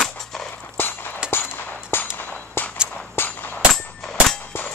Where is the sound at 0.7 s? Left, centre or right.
Left.